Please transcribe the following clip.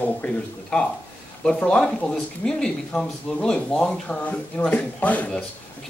Craters at the top. But for a lot of people, this community becomes the really long-term, interesting part of this. A